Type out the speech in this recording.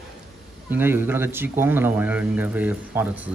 应该有一个那个激光的那玩意儿，应该会画的直。